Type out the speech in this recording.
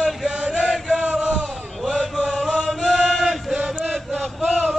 القرقرة والبرامج تبث.